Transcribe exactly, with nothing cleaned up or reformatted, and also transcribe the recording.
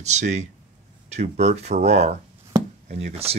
See to Bert Farrar, and you can see.